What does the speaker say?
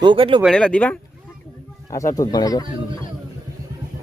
તું કેટલું ભણેલા દીવા? આ સાતું જ ભણે છો.